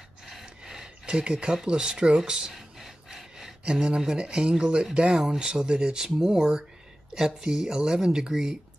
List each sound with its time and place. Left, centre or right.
0.3 s gasp: centre
1.0 s a sound: right; by 3.5 s centre
3.6 s speech: right